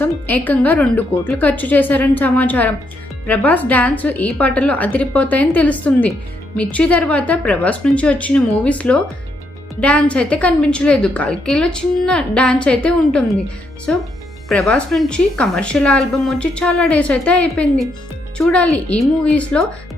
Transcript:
ఏకంగా 2 కోట్లు ఖర్చు చేశారని సమాచారం. ప్రభాస్ డ్యాన్స్ ఈ పాటలో అదిరిపోతాయని తెలుస్తుంది. మిర్చి తర్వాత ప్రభాస్ నుంచి వచ్చిన మూవీస్లో డ్యాన్స్ అయితే కనిపించలేదు. కల్కిలో చిన్న డ్యాన్స్ అయితే ఉంటుంది. సో ప్రభాస్ నుంచి కమర్షియల్ ఆల్బమ్ వచ్చి చాలా డేస్ అయితే అయిపోయింది. చూడాలి ఈ మూవీస్లో.